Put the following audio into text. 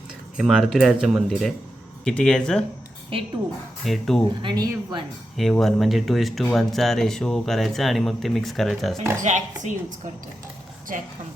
हे मारुतीरायाचं मंदिर आहे. किती घ्यायचं? हे 2. हे 2. आणि हे 1. हे 1, म्हणजे 2:1चा रेशो करायचा आणि मग ते मिक्स करायचं असतं. जॅकचं यूज करतोय, जॅक.